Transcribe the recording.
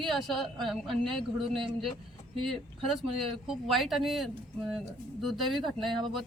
असं अन्याय घडू नये, म्हणजे ही खरंच म्हणजे खूप वाईट आणि दुर्दैवी घटना आहे. ह्याबाबत.